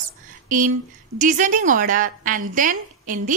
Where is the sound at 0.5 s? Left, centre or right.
Right.